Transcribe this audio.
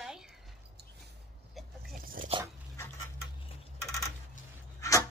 Okay.